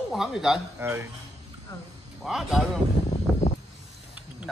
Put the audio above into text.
Hả gì trời? Ừ. Quá trời luôn.